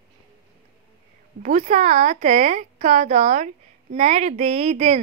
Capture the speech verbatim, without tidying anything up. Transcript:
Bu saate kadar neredeydin؟